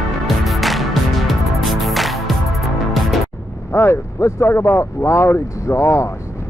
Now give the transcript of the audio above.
All right, let's talk about loud exhaust.